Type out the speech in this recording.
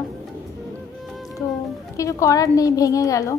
তো কিছু করার নেই, ভেঙে গেল।